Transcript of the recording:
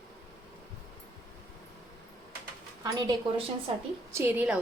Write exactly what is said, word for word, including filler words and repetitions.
आणि डेकोरेशनसाठी चेरी लावते.